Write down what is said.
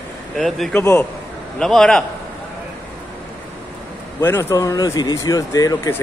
Es como, la ahora. Bueno, estos son los inicios de lo que se